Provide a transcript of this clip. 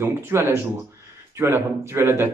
Donc tu as la jour, tu as la date.